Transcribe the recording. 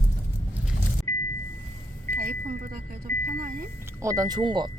아이폰보다 그래도 편하니? 어, 난 좋은 것 같아.